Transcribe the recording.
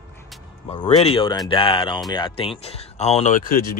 My radio done died on me, I think. I don't know, it could just be.